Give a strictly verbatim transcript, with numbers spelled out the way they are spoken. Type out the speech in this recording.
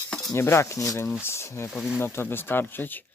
nie braknie, więc powinno to wystarczyć.